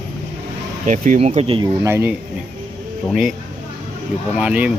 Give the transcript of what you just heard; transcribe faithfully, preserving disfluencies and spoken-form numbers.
แต่ฟิวส์มันก็จะอยู่ในนี้นี่ ตรงนี้ อยู่ประมาณนี้